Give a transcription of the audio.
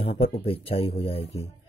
यहाँ पर उपेक्षा ही हो जाएगी।